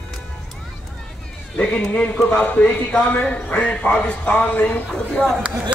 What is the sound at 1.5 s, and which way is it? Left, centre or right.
A man's voice, left.